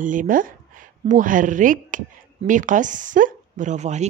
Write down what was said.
معلمة، مهرج، مقص. برافو عليكم.